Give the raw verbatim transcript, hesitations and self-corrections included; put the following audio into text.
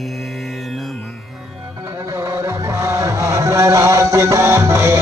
नमः।